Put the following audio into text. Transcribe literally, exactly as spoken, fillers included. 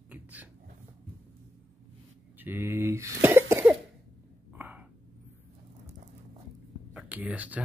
Jeez. Aquí este.